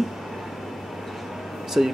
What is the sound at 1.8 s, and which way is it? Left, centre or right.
Speech, right.